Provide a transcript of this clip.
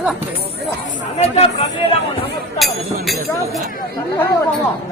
నమస్కారం.